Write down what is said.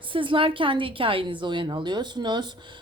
Sizler kendi hikayenize uyan alıyorsunuz.